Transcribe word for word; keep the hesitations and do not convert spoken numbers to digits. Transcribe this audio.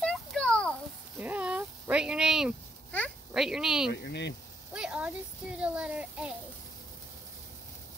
Circles. Yeah. Write your name. Huh? Write your name. Write your name. Wait, I'll just do the letter A.